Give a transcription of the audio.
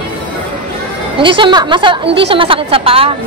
Hindi siya masakit sa paa.